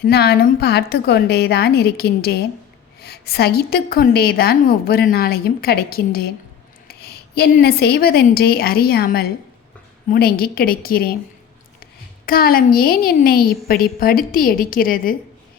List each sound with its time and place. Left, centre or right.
0.0 s a woman's voice: left
12.2 s a woman's voice: left